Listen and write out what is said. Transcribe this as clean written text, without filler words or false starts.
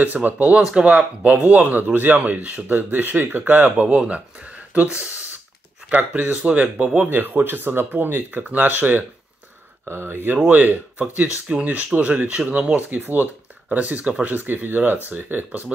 От Полонского бавовна, друзья мои, еще, да еще и какая бавовна. Тут, как предисловие к бавовне, хочется напомнить, как наши герои фактически уничтожили Черноморский флот Российско-фашистской Федерации.